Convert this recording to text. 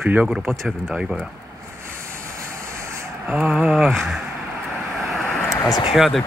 근력으로 버텨야 된다 이거야. 아, 아직 해야 될.